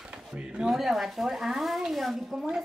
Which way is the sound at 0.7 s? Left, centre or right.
Centre.